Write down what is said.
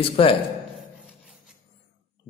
Square.